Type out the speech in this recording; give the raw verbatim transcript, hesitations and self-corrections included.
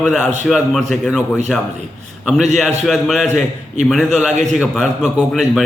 બધા આશીર્વાદ મળશે કે એનો કોઈ હિસાબ નથી. અમને જે આશીર્વાદ મળ્યા છે એ મને તો લાગે છે કે ભારતમાં કોકને જ મળ્યા.